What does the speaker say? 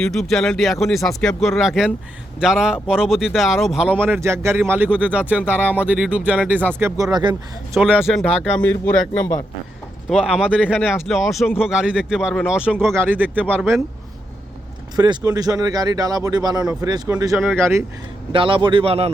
YouTube চ্যানেলটি এখনই subscribe করে রাখেন। যারা পরবর্তীতে আরও ভালো মানের জ্যাক গাড়ির মালিক হতে চাচ্ছেন, তারা আমাদের ইউটিউব চ্যানেলটি সাবস্ক্রাইব করে রাখেন। চলে আসেন ঢাকা মিরপুর 1 নম্বর। তো আমাদের এখানে আসলে অসংখ্য গাড়ি দেখতে পারবেন, অসংখ্য গাড়ি দেখতে পারবেন। ফ্রেশ কন্ডিশনের গাড়ি, ডালা বডি বানানো, ফ্রেশ কন্ডিশনের গাড়ি, ডালা বডি বানানো।